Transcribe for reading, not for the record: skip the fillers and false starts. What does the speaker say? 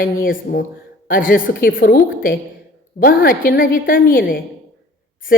Організму, адже сухі фрукти багаті на вітаміни. Це